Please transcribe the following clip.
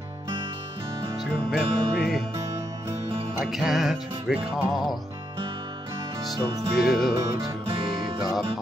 To memory I can't recall, so fill to me the